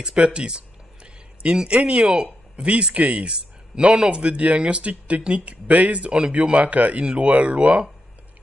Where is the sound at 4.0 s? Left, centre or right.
Right.